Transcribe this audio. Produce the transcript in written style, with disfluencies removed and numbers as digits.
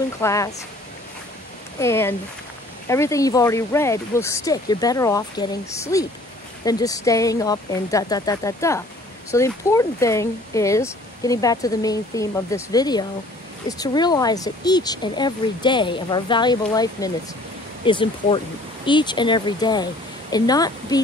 In class, and everything you've already read will stick. You're better off getting sleep than just staying up and da da da da da. So the important thing is, getting back to the main theme of this video, is to realize that each and every day of our valuable life minutes is important. Each and every day. And not be